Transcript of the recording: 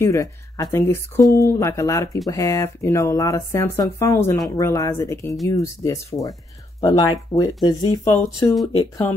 I think it's cool. Like a lot of people have, you know, a lot of Samsung phones and don't realize that they can use this for it. But like with the Z Fold2, it comes